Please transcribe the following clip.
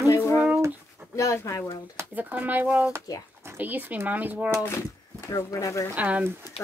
Mommy's World? No, it's My World. Is it called My World? Yeah. It used to be Mommy's World. Or whatever.